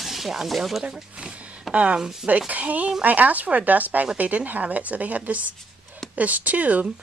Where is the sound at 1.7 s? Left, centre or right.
Right.